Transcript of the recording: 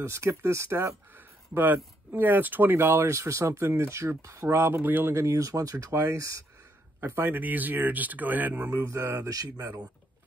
Skip this step, but yeah, it's $20 for something that you're probably only going to use once or twice. I find it easier just to go ahead and remove the sheet metal.